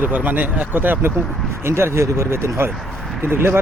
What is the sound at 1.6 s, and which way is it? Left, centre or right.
Speech, right.